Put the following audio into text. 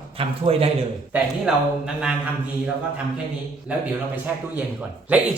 ทำถ้วยได้เลย แต่นี่เรานานๆทำทีเราก็ทำแค่นี้ แล้วเดี๋ยวเราไปแช่ตู้เย็นก่อน และอีก